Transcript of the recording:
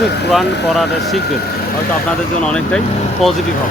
কোরআন পড়াটা শিখবেন, হয়তো আপনাদের জন্য অনেকটাই পজিটিভ হবে।